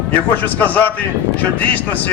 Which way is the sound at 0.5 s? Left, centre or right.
Left.